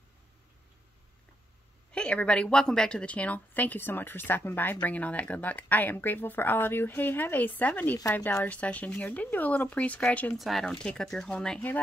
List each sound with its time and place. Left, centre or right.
1.9 s a woman's voice: centre
10.3 s speech: centre